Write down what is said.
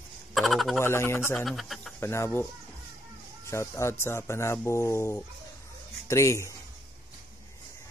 Kakukuha lang yan sa ano, Panabo. Shout out sa Panabo 3.